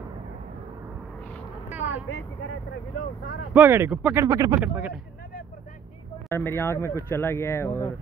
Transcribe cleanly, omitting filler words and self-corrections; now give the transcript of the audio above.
पकड़ पकड़ पकड़ पकड़ पकड़। यार मेरी आंख में कुछ चला गया है और।